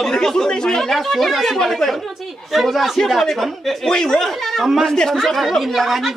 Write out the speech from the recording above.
महिला सोझा सिधा छन्। कोही हो? सम्मान संस्कार लगानी।